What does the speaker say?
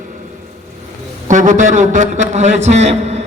কবুতর উড্ডয়ন করা হয়েছে।